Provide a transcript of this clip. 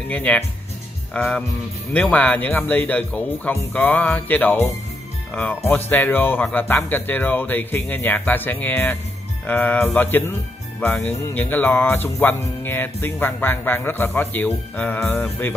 Nghe nhạc. Nếu mà những âm ly đời cũ không có chế độ all stereo hoặc là 8 kênh stereo thì khi nghe nhạc ta sẽ nghe loa chính và những cái loa xung quanh nghe tiếng vang vang vang rất là khó chịu. Vì